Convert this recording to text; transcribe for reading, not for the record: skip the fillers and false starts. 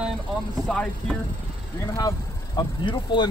On the side here, you're gonna have a beautiful